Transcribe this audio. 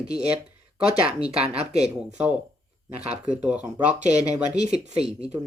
TF ก็จะมีการอัปเกรดห่วงโซ่นะครับ คือตัวของบล็อกเชนในวันที่ 14 มิถุ